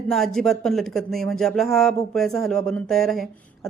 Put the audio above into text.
ना अजिबात पण लटकत नाही. म्हणजे आपला हा भोपळ्याचा हलवा बनवून तयार आहे.